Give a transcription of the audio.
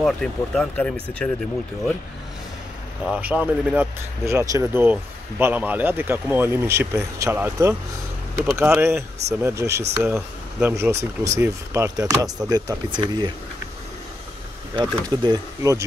Foarte important, care mi se cere de multe ori. Așa, am eliminat deja cele două balamale, adică acum o elimin și pe cealaltă, după care să mergem și să dăm jos inclusiv partea aceasta de tapiserie. Iată cât de logic.